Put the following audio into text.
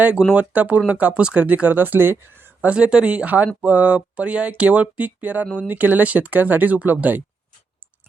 गुणवत्तापूर्ण कापूस खरेदी करत असले तरी हा पर्याय केवळ पीक पेरा नोंदणी केलेल्या शेतकऱ्यांसाठीच उपलब्ध आहे.